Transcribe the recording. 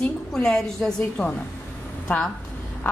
5 colheres de azeitona, tá?